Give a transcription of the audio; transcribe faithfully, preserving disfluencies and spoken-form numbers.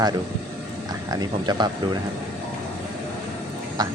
ดู อ่ะ อันนี้ผมจะปรับดูนะครับ อ่ะ